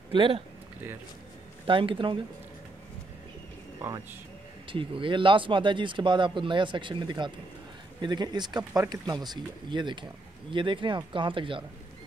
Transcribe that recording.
Clear है? Clear. Time कितना हो गया? 5। ठीक हो गया। ये लास्ट मादा है जी, इसके बाद आपको नया सेक्शन में दिखाते हैं। ये देखें इसका पर कितना वसी है, ये देखें आप, ये देख रहे हैं आप कहाँ तक जा रहा है।